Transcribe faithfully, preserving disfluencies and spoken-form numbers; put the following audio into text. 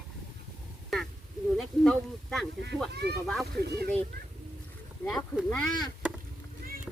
อยู่ในขี้ต้มตั้งจะทั่วอยู่กับว่าเอาขึ้นมาเด้ แล้วขึ้นมา